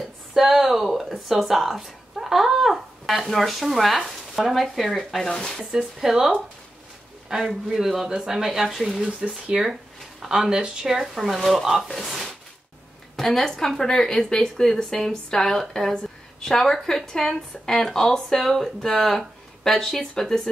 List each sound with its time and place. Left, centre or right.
0.0 s speech: centre
9.0 s a woman's voice: right; by 20.4 s centre